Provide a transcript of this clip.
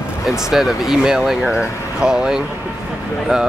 Instead of emailing or calling.